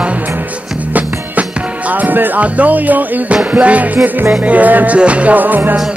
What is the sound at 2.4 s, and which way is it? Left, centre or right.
Speech, right.